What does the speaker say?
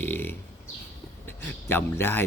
จำได้